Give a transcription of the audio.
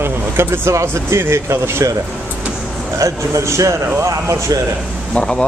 قبل 67 هيك هذا الشارع أجمل شارع واعمر شارع. مرحبا.